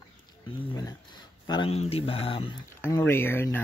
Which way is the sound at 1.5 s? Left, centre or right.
Left.